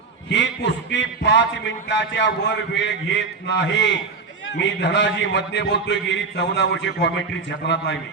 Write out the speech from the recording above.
ही कुस्ती 5 मिनिटाच्या वर वेळ घेत नाही. मी धनाजी मदने बोलतोय, गेली 14 वर्षे कॉमेंट्री क्षेत्रात आहे मी.